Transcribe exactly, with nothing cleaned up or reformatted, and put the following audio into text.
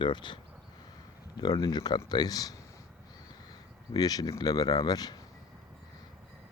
Dört. Dördüncü kattayız. Bu yeşillikle beraber.